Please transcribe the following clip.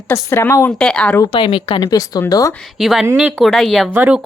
శ్రమ ఉంటే ఆ రూపాయి మీకు కనిపిస్తుందో ఇవన్నీ కూడా ఎవ్వరూ.